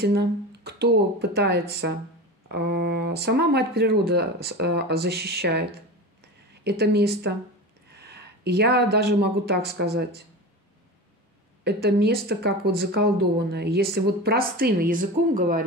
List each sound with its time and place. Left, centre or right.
0.0 s speech: right
11.6 s speech: right